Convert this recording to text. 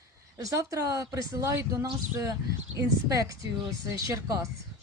Завтра присилають до нас інспекцію з Черкас.